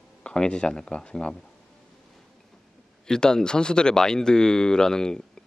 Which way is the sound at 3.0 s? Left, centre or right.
Centre.